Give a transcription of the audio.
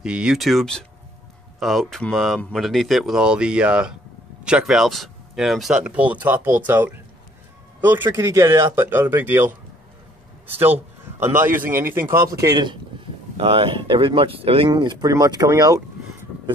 The U-tubes out from underneath it with all the check valves, and I'm starting to pull the top bolts out. A little tricky to get it out, but not a big deal. Still, I'm not using anything complicated. Everything is pretty much coming out.